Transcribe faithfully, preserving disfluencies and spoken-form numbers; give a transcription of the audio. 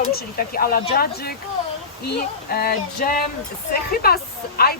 Czyli taki ala dżadżyk i e, dżem z, chyba z. I